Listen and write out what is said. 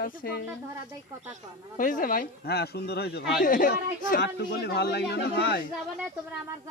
হয়েছে ভাই? হ্যাঁ, সুন্দর হয়েছে ভাই। আটটু করলে ভালো লাগলো না ভাই? তোমরা আমার।